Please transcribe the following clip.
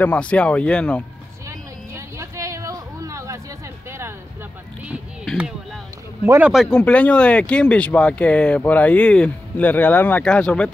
Demasiado lleno. Sí, yo que llevo una gaseosa entera, la partí y eché volado. Bueno, para el cumpleaños de Kimbich, va, que por ahí le regalaron la caja de sorbete.